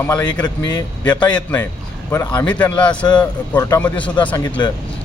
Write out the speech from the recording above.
आम्हाला एक रकमी देता येत नाही. पण आम्ही त्यांना असं कोर्टामध्ये सुद्धा सांगितलं.